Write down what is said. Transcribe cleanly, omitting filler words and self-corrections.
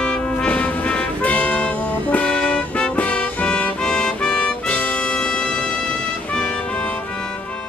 (no speech)